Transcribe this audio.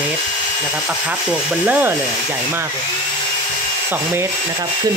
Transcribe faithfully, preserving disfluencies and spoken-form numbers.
มตรนะครับปลาคาร์ฟตัวเบ้อเร่อเลยใหญ่มากเลย สองเมตรนะครับขึ้น